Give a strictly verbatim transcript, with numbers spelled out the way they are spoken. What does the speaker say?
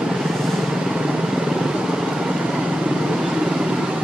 (no speech)